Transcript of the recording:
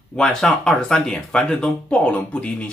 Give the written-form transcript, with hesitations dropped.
晚上23点，樊振东爆冷不敌林。